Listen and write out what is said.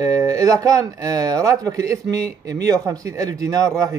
إذا كان راتبك الاسمي 150 ألف دينار راح.